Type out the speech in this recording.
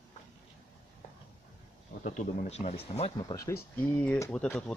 Вот оттуда мы начинали снимать, мы прошлись. И вот этот вот